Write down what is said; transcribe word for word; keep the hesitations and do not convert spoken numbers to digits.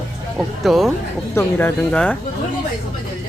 옥돔, 옥돔이라든가.